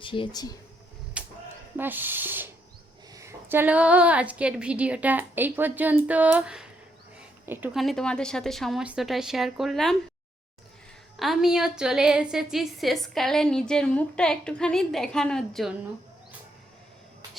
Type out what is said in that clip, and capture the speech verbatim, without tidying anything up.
গুছিয়েছি। বাস, চলো আজকের ভিডিওটা এই পর্যন্ত। একটুখানি তোমাদের সাথে সমস্তটাই শেয়ার করলাম। আমিও চলে এসেছি শেষকালে নিজের মুখটা একটুখানি দেখানোর জন্য।